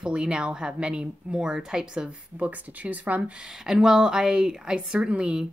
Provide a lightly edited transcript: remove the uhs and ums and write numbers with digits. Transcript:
Now have many more types of books to choose from. And while I certainly